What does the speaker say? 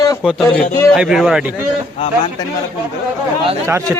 कोथंबीर hybrid variety. हा, मानताना मला फोन कर. 400.